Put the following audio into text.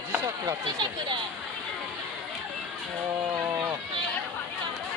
磁石がついてる。おー。